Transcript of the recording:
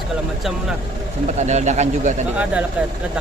Segala macam lah. Sempat ada ledakan juga tadi. Ada ledakan.